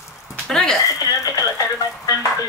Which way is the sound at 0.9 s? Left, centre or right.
Left.